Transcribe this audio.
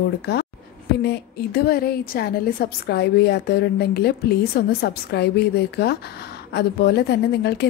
കൊടുക്കുക. പിന്നെ ഇതുവരെ ഈ ചാനൽ സബ്സ്ക്രൈബ് ചെയ്യാത്തവരുണ്ടെങ്കിൽ പ്ലീസ് ഒന്ന് സബ്സ്ക്രൈബ് ചെയ്തേക്കുക. അതുപോലെ തന്നെ നിങ്ങൾക്ക്